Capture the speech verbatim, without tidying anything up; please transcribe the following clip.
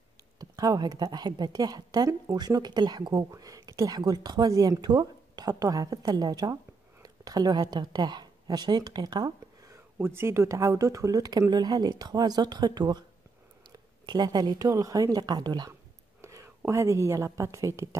تبقاو هكذا أحبتي حتى وشنو كي تلحقوا كي تلحقوا ال troisième tour تحطوها في الثلاجة وتخلوها ترتاح عشرين دقيقة، وتزيدوا تعاودوا تولوا تكملوا لها les trois autres tours، ثلاثة les tours الآخرين اللي قعدوا لها. وهذه هي la pâte feuilletée.